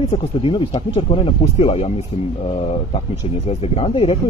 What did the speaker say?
Milica Kostadinović, takmičarka, ona je napustila, ja mislim, takmičenje Zvezde Granda i rekla